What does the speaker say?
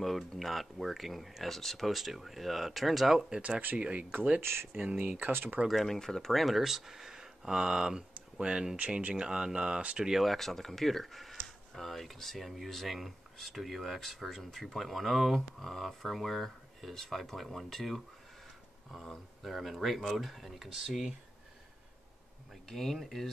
Mode not working as it's supposed to. Turns out it's actually a glitch in the custom programming for the parameters when changing on StudioX on the computer. You can see I'm using StudioX version 3.10, firmware is 5.12. There I'm in rate mode, and you can see my gain is